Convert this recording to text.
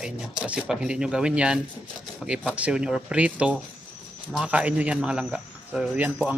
Nyo. Kasi pag hindi nyo gawin yan, pag ipaksiw nyo or prito, makakain nyo yan, mga langga. So yan po ang